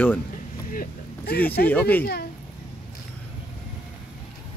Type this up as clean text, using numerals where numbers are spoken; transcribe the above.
Yun. Sige, sige, okay.